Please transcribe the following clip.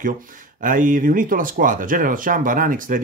Hai riunito la squadra, General Chamba, Ranix, Lady.